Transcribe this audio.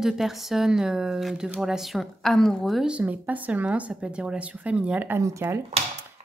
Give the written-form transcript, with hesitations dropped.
De personnes, de vos relations amoureuses, mais pas seulement, ça peut être des relations familiales, amicales.